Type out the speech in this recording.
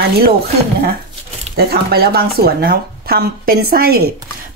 อันนี้โลครึ่งนะคะ แต่ทำไปแล้วบางส่วนนะคะทำเป็นไส้